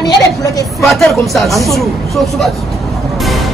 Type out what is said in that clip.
E bɛ bloqué sisan. Par terre comme ça, sauvage.